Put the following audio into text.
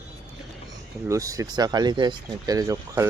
Loose રિક્ષા ખાલી થાય ને અત્યારે જો.